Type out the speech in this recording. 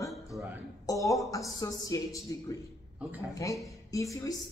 Right. Or associate degree. Okay. Okay. If you